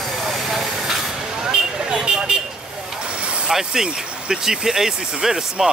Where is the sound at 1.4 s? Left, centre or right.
Centre.